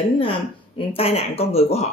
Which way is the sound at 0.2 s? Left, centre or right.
Left.